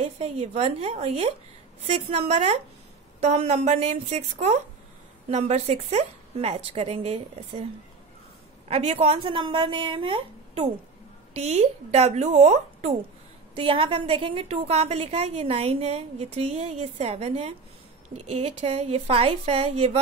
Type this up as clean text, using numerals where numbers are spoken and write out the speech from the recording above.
है, ये 1 है और ये 6 नंबर है। तो हम नंबर नेम 6 को नंबर 6 से मैच करेंगे ऐसे। अब ये कौन सा नंबर नेम है? 2, TWO 2। तो यहाँ पे हम देखेंगे 2 कहाँ पे लिखा है, ये 9 है, ये 3 है, ये 7 है, ये 8 है, ये 5 है, ये 1।